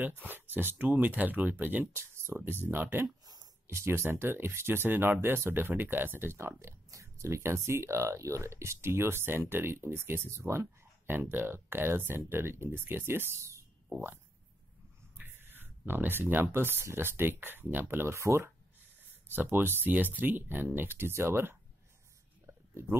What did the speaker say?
Since two methyl group is present, so this is not an stereocenter. If stereocenter is not there, so definitely chiral center is not there. So we can see your stereocenter in this case is 1 and the chiral center in this case is 1. Now next examples, let us take example number 4. Suppose CH3 and next is our group.